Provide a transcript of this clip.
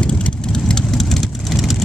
(no speech)